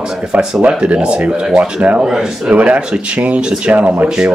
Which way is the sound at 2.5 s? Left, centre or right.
Right.